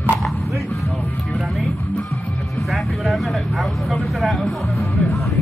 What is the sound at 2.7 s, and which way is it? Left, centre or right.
Vehicle, centre.